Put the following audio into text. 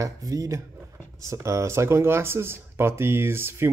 Hapveed cycling glasses. Bought these a few